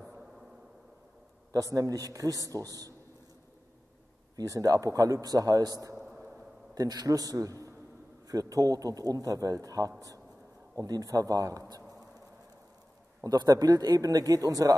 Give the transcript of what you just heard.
Dass nämlich Christus, wie es in der Apokalypse heißt, den Schlüssel für Tod und Unterwelt hat und ihn verwahrt. Und auf der Bildebene geht unsere